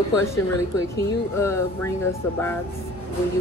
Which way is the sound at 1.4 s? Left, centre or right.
Centre.